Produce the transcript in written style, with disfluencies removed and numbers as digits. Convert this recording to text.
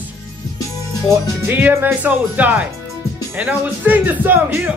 For DMX, I will die. And I will sing the song here.